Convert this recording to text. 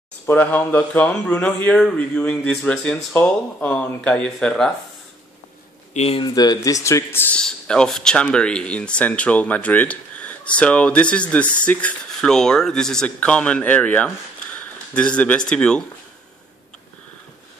Spotahome.com, Bruno here, reviewing this residence hall on Calle Ferraz in the district of Chamberí in central Madrid. So this is the sixth floor. This is a common area. This is the vestibule.